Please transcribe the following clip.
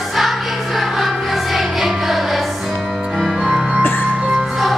Stockings were hung for St. Nicholas. So